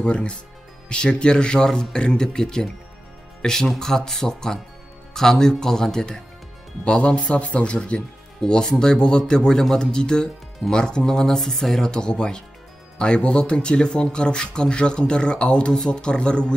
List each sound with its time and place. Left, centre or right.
0.0 s speech: left; by 11.9 s centre
11.9 s speech: left